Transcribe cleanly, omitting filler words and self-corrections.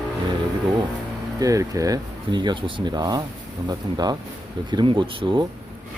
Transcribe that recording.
예, 여기도 꽤 이렇게 분위기가 좋습니다. 명가통닭, 그 기름고추.